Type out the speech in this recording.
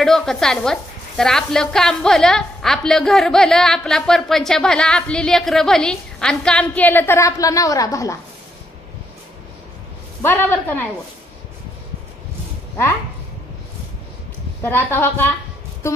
डोकं चालवत. तर आपलं काम भलं, आपलं घर भलं, आपला परपंच भला, आपली लेकरं भली आणि काम केलं तर आपला नवरा भला. बरोबर का नाही हो? हा, तर आता हो का.